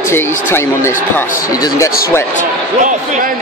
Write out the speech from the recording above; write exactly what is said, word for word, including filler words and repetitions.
Take his time on this pass. He doesn't get swept.